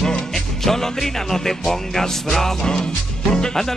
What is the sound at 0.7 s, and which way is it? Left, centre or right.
Speech, centre.